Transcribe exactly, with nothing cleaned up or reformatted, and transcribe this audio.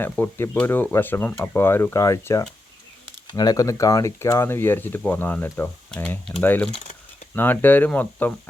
പൊട്ടിയപ്പോൾ ഒരു വിഷമം. അപ്പോൾ ആ ഒരു കാഴ്ച നിങ്ങളെയൊക്കെ ഒന്ന് കാണിക്കാമെന്ന് വിചാരിച്ചിട്ട് പോന്നതാണ് കേട്ടോ. ഏഹ് എന്തായാലും നാട്ടുകാർ മൊത്തം.